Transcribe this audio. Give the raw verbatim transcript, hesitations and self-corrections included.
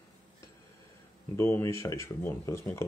două mii șaisprezece. Bun, presupun că